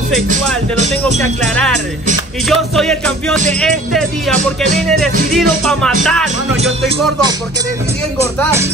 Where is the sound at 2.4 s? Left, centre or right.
Centre.